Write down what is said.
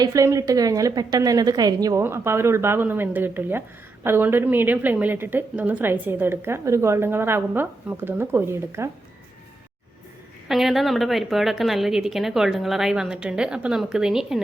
High ഫ്ലെയിമിലിട്ട് കഴിഞ്ഞാൽ പെട്ടെന്ന് തന്നെ അത് കരിഞ്ഞു പോകും. അപ്പോൾ ആ ഒരു ഉൾഭാഗമൊന്നും വെന്ത് കിട്ടില്ല. അതുകൊണ്ട് ഒരു മീഡിയം ഫ്ലെയിമിലിട്ടിട്ട് ഇതൊന്ന് ഫ്രൈ ചെയ്തെടുക്കുക. ഒരു ഗോൾഡൻ കളർ ആകുമ്പോൾ നമുക്കിതൊന്ന് കോരിയെടുക്കാം. അങ്ങനെ എന്താ നമ്മുടെ പരിപ്പുവടയൊക്കെ നല്ല രീതിക്ക് തന്നെ ഗോൾഡൻ കളറായി വന്നിട്ടുണ്ട്. അപ്പോൾ നമുക്കിതിനി എണ്ണ